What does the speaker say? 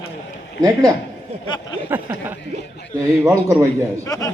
નીકળ્યા એ વાળું કરવા ગયા છે.